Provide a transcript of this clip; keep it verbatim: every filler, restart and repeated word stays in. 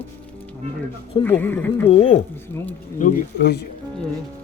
안 돼요. 홍보, 홍보, 홍보. 무슨 홍보? 여기 여기. 예.